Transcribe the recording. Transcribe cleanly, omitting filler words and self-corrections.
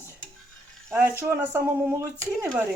А чого на самому молоці не варити?